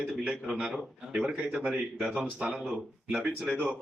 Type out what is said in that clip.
విలేకరులు ఉన్నారో, ఎవరికైతే మరి గతంలో స్థలాలు లభించలేదో.